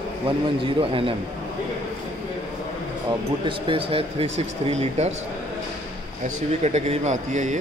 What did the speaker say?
110 NM और boot space है 363 litres. SUV category में आती है ये।